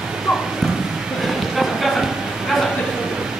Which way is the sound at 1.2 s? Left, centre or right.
Centre.